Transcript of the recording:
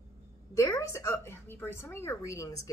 There's, Libra, some of your readings get